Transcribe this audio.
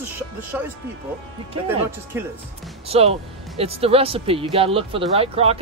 This shows people that they're not just killers. So it's the recipe. You got to look for the right crocodile.